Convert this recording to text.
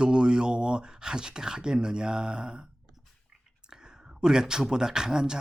두려워하시게 하겠느냐? 우리가 주보다 강한 자.